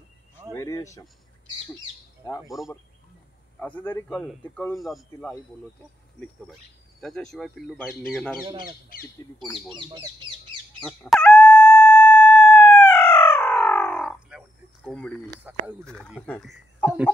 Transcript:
Variation हा बरोबर. असं जरी कळलं ते कळून जातं, तिला आई बोलवते, निघतं बाहेर. त्याच्याशिवाय पिल्लू बाहेर निघणारच नाही, किती बी कोणी बोलू. कोंबडी सकाळ कुठे झाली?